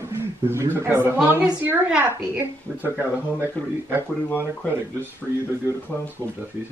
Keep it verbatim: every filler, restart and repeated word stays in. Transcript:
We took out a As long home, as you're happy. We took out a home equity, equity line of credit just for you to go to clown school, Duffy.